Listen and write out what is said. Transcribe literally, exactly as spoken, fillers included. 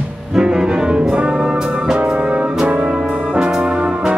(no speech)